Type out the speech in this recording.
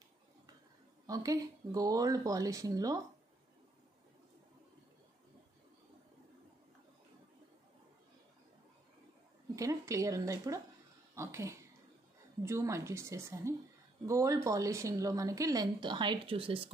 Okay, gold పాలిషింగ్లో ఓకేనా, clear ఉందా ఇప్పుడు? Okay, Zoom adjust చేశాను. గోల్డ్ పాలిషింగ్లో మనకి లెంత్ హైట్ చూసేసుకో.